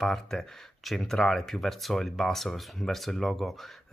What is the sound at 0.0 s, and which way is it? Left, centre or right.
Speech, centre.